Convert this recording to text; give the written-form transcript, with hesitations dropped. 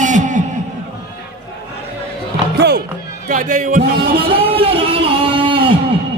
To, ga dai wannan.